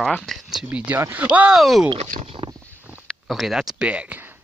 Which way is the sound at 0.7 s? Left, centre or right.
Right.